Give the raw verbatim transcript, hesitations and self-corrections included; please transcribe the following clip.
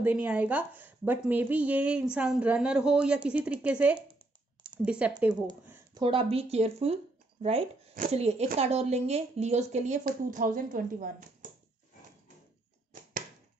देने आएगा, but may be ये इंसान रनर हो या किसी तरीके से डिसेप्टिव हो, थोड़ा be careful, right. चलिए एक कार्ड और लेंगे लियोज के लिए for two thousand twenty one.